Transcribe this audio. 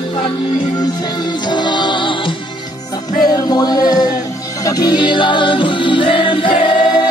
Kan in then chuan sa hmel mawi le ka bilal nun lem te.